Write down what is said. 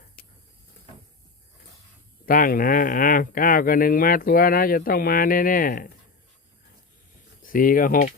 ตั้งนะ9กับ1มาตัวนะ จะต้องมาแน่ๆ4กับ6